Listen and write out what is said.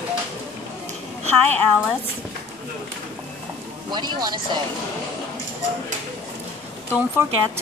Hi, Alice. What do you want to say? Don't forget.